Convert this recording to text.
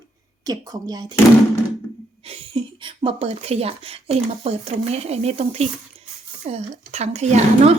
เก็บของยายทิ้ง มาเปิดขยะไอ้มาเปิดตรงนี้ไอ้นี่ตรงที่ ถังขยะเนาะ